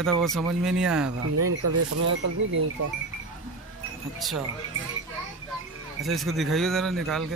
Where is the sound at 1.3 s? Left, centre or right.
Right.